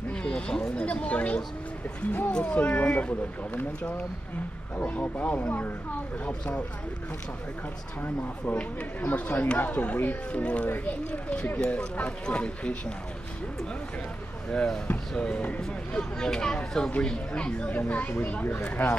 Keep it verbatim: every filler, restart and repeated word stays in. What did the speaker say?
Make sure that's all in there because if you, let's say you end up with a government job, that'll help out on your, it helps out, it cuts off, it cuts time off of how much time you have to wait for to get extra vacation hours. Okay. Yeah, so, yeah, instead of waiting three years, you only have to wait a year and a half.